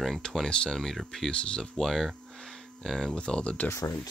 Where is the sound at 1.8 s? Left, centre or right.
Centre.